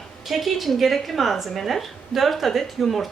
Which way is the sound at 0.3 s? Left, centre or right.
Centre.